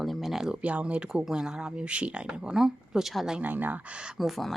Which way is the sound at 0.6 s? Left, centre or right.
Right.